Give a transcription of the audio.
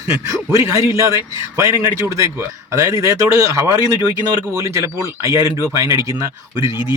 ഒരു കാര്യമില്ലാതെ ഫൈനങ്ങ് അടിച്ചു കൊടുത്തേക്കുക. അതായത് ഇദ്ദേഹത്തോട് ഹവാറി എന്ന് ചോദിക്കുന്നവർക്ക് പോലും ചിലപ്പോൾ 5000 രൂപ ഫൈൻ അടിക്കുന്ന ഒരു രീതി.